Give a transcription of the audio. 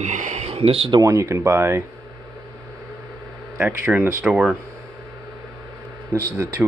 This is the one you can buy extra in the store. This is the 2